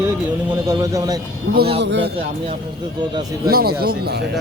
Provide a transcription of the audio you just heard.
কি উনি মনে করবে যে মানে আমি আপনার সাথে যোগ আছি বা ইয়ে না, যোগ না। আছি, বিষয়টা।